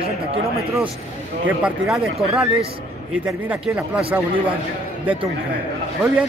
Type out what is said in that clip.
60 kilómetros que partirá de Corrales y termina aquí en la Plaza Bolívar de Tunja. Muy bien.